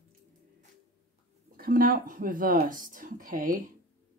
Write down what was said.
Coming out reversed. Okay.